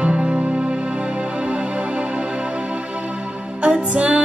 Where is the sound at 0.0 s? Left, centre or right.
Right.